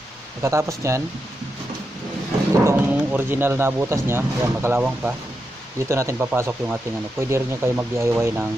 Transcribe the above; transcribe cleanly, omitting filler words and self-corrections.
Pagkatapos niyan, itong original na butas niya, yan, makalawang pa. Dito natin papasok yung ating ano. Pwede rin kayo mag-DIY ng